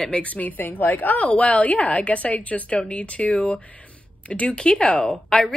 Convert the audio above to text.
It makes me think like, oh, well, yeah, I guess I just don't need to do keto. I